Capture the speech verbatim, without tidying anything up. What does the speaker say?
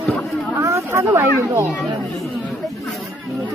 啊，他都爱运动。